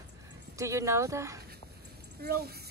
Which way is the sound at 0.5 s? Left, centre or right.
Centre.